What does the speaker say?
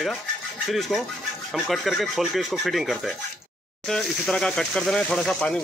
फिर इसको हम कट करके खोल के इसको फिटिंग करते हैं। इसी तरह का कट कर देना है, थोड़ा सा पानी।